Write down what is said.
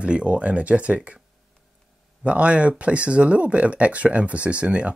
Or energetic. The IO places a little bit of extra emphasis in the